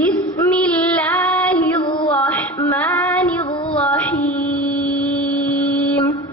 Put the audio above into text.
بسم الله الرحمن الرحيم.